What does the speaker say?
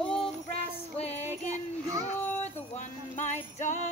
Old brass wagon, you're the one my dog.